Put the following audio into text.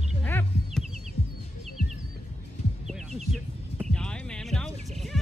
Trời mẹ mày đâu.